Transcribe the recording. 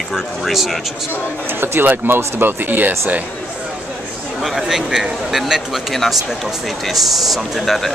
Group of researchers. What do you like most about the ESA? Well, I think the networking aspect of it is something that